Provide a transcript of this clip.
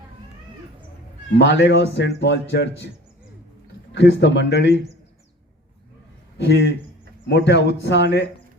Malegaon Saint Paul church ख्रिस्त मंडळी ही मोठ्या उत्साहाने.